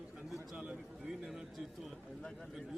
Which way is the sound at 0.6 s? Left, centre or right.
Centre.